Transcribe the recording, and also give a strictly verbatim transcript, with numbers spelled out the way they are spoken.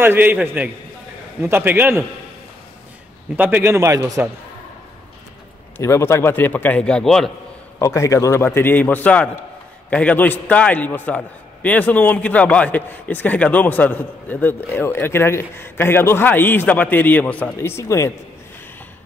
Nós ver aí, Schwarzenegger. Não tá pegando? Não tá pegando mais, moçada. Ele vai botar a bateria pra carregar agora. Olha o carregador da bateria aí, moçada. Carregador style, moçada. Pensa num homem que trabalha. Esse carregador, moçada, é, é, é aquele carregador raiz da bateria, moçada. Esse aguenta.